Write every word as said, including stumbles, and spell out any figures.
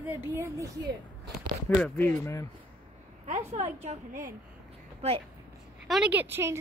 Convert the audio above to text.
Be in here. Look at that view, man. I just feel like jumping in, but I want to get changed.